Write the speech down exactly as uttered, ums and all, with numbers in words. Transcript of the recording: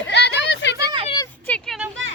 Adamın saçını nasıl çekiyorum?